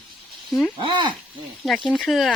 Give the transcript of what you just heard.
หืม อยากกินเครือ